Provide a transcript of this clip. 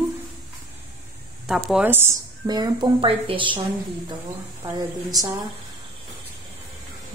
Tapos, meron pong partition dito para dun sa